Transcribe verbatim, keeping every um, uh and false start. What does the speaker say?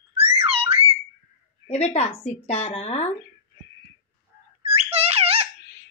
ए बेटा सीताराम।